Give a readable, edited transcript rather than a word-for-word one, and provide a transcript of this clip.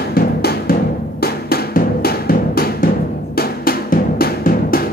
(no speech)